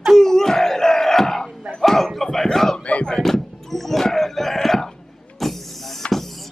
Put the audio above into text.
Kū hele ā! Au ka wai, au ka wai! Kū hele ā!